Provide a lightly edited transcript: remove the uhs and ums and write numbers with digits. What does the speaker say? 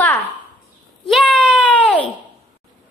Yay!